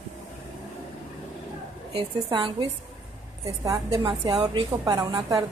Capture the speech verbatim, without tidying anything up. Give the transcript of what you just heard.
Este sándwich está demasiado rico para una tarde.